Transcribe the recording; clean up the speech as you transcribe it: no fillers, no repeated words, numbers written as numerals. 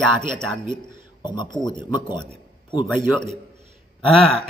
ยาที่อาจารย์วิทย์ออกมาพูดเนี่ยเมื่อก่อนเนี่ยพูดไว้เยอะเนี่ย